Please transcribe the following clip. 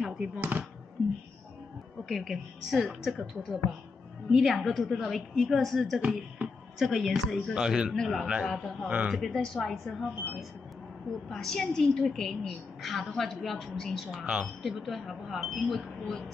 好地包。嗯，OK，是这个托特包，你两个托特包，一个是这个颜色，一个是那个老花的哈。我这边再刷一次哈，不好意思，我把现金退给你，卡的话就不要重新刷，对不对？好不好？因为我。